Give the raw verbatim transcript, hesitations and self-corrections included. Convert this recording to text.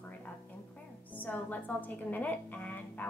It up in prayer. So let's all take a minute and bow.